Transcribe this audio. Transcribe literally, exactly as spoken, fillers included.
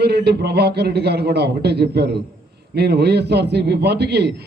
రెడ్డి ప్రభాకర్ రెడ్డి గారు కూడా ఒకటే చెప్పారు, నేను వైఎస్ఆర్సీపీ పార్టీకి.